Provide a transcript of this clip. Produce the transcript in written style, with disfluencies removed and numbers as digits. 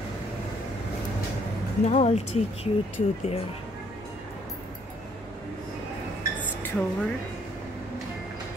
Now I'll take you to their store.